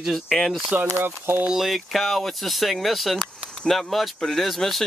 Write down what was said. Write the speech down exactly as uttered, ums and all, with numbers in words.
And the sunroof. Holy cow, what's this thing missing? Not much, but it is missing.